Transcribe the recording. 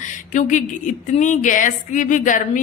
क्योंकि इतनी गैस की भी गर्मी।